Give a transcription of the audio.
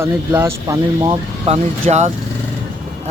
পানির গ্লাস, পানির মগ, পানির জার।